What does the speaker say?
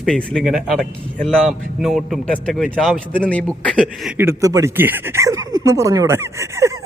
സ്പേസിൽ ഇങ്ങനെ അടക്കി എല്ലാം നോട്ടും ടെസ്റ്റൊക്കെ വെച്ച് ആവശ്യത്തിന് നീ ബുക്ക് എടുത്ത് പഠിക്കുക എന്ന് പറഞ്ഞൂടെ.